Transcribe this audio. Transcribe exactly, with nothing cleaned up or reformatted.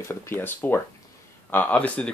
For the P S four. Uh, obviously, the